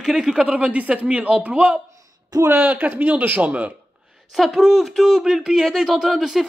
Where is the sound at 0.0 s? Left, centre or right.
Centre.